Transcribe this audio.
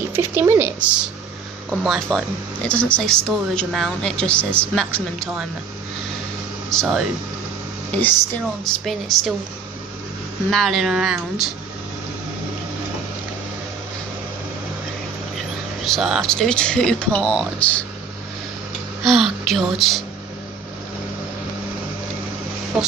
50 minutes on my phone. It doesn't say storage amount, it just says maximum time. So it's still on spin, it's still malling around. So I have to do two parts. Oh god.